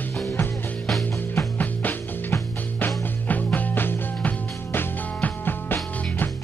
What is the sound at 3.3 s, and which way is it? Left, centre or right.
Music, left.